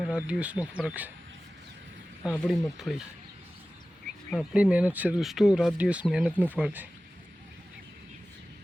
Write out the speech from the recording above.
રાત દિવસનો ફરક છે. આ આપણી મગફળી, આપણી મહેનત છે દોસ્તો, રાત દિવસ મહેનતનું ફળ છે.